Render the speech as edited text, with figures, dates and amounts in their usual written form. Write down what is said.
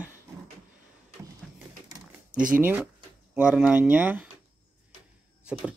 Di sini warnanya seperti